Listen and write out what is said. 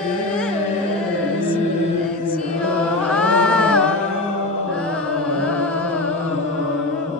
እግዚኦ።